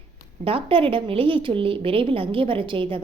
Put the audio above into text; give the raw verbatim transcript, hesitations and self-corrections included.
டாக்டரிடம் நிலையைச் சொல்லி விரைவில் அங்கே வரச் செய்தவர்.